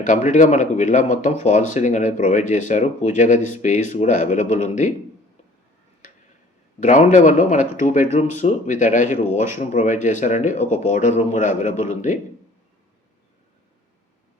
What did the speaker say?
కంప్లీట్గా మనకు విల్లా మొత్తం ఫాల్ సీలింగ్ అనేది ప్రొవైడ్ చేశారు. పూజా గది స్పేస్ కూడా అవైలబుల్ ఉంది. గ్రౌండ్ లెవెల్లో మనకు 2 bedrooms with attached washroom provide చేశారండి. ఒక పౌడర్ రూమ్ కూడా అవైలబుల్ ఉంది.